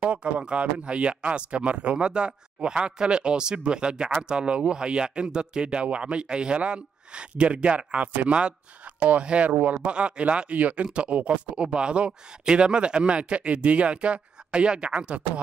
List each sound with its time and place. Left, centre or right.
0.0 s speech: right